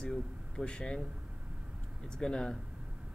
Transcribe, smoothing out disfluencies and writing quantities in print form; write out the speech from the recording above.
You push in, it's gonna.